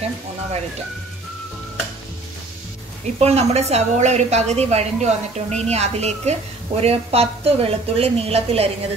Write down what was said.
ഒന്ന് വഴറ്റാം. ഇപ്പോൾ നമ്മുടെ സവോള ഒരു പകുതി വഴണ്ടി വന്നിട്ടുണ്ട്. ഇനി അതിലേക്ക് ഒരു 10 വെളുത്തുള്ളി നീളത്തിൽ അരിഞ്ഞത്.